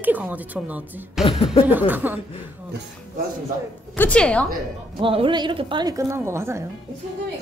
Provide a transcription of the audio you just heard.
강아지처럼 나왔지? 약간. 수고하셨습니다. 끝이에요? 네. 와, 원래 이렇게 빨리 끝난 거 맞아요? 소금이.